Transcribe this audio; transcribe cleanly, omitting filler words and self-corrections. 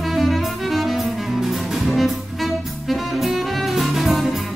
(no speech)